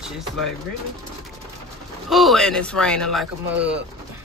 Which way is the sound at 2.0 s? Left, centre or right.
Centre.